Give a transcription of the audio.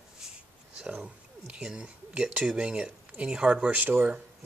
So you can get tubing at any hardware store.